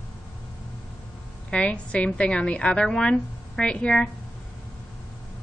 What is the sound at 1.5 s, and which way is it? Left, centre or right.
A woman's voice, centre.